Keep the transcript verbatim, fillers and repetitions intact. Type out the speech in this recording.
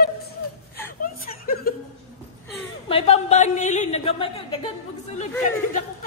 May pambang nili nagamay kay daghan pag sulod kani dako.